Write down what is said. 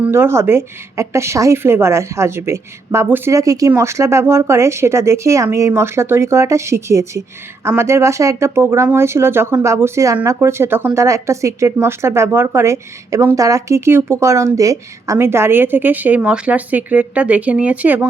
সুন্দর হবে, একটা শাহি ফ্লেভার আসবে। বাবুর্চিরা কী কী মশলা ব্যবহার করে সেটা দেখেই আমি এই মশলা তৈরি করাটা শিখিয়েছি। আমাদের বাসায় একটা প্রোগ্রাম হয়েছিল, যখন বাবুর্চি রান্না করেছে তখন তারা একটা সিক্রেট মশলা ব্যবহার করে এবং তারা কী কী উপকরণ দেয় আমি দাঁড়িয়ে থেকে সেই মশলার সিক্রেটটা দেখে নিয়েছি এবং।